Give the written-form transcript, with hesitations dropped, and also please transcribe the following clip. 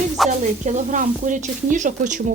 Ми взяли кілограм курячих ніжок, хочемо.